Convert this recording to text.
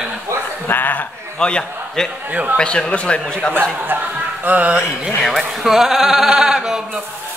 Nah, oh iya, J, passion lu selain musik apa sih? Ini ngewe. Goblok.